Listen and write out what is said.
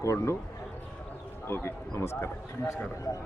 ಕೊಂಡು ಹೋಗಿ. ನಮಸ್ಕಾರ. ನಮಸ್ಕಾರ.